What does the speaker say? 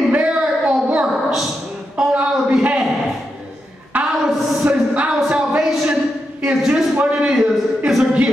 Merit or works on our behalf. Our salvation is just what it is, is a gift.